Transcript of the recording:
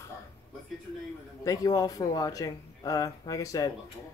Thank you all for watching. Like I said,